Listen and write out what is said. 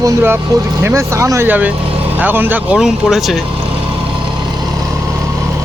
বন্ধুরা, ঘেমে স্নান হয়ে যাবে এখন যা গরম পড়েছে।